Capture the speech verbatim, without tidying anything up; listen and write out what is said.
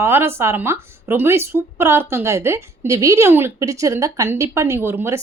காரசாரமாக ரொம்பவே சூப்பராக இருக்குங்க இது. இந்த வீடியோ உங்களுக்கு பிடிச்சிருந்தா கண்டிப்பாக நீங்கள் ஒரு முறை.